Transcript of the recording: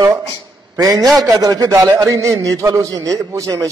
ဘယ်ညကတရဖြစ်တာလဲအဲ့ဒီနေ့နေထွက်လို့ရှိရင်နေအပူချိန်မ